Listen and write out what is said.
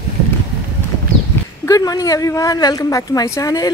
Good morning everyone, welcome back to my channel.